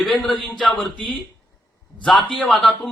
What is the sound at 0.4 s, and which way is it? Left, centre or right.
Speech, centre.